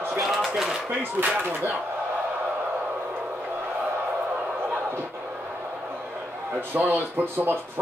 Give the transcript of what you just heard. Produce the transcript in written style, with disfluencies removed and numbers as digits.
She got Asuka in the face with that one. Yeah. And Charlotte's put so much